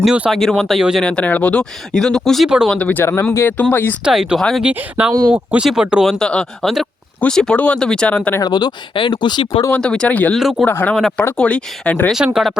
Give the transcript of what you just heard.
News ಆಗಿರುವಂಥ ಯೋಜನೆ ಅಂತಲೇ ಹೇಳ್ಬೋದು. ಇದೊಂದು ಖುಷಿ ಪಡುವಂಥ ವಿಚಾರ, ನಮಗೆ ತುಂಬ ಇಷ್ಟ ಆಯಿತು. ಹಾಗಾಗಿ ನಾವು ಖುಷಿ ಪಟ್ಟರು ಅಂತ, ಅಂದರೆ ಖುಷಿ ಪಡುವಂಥ ವಿಚಾರ ಅಂತಲೇ ಹೇಳ್ಬೋದು. ಆ್ಯಂಡ್ ಖುಷಿ ಪಡುವಂಥ ವಿಚಾರ, ಎಲ್ಲರೂ ಕೂಡ ಹಣವನ್ನು ಪಡ್ಕೊಳ್ಳಿ. And ration card.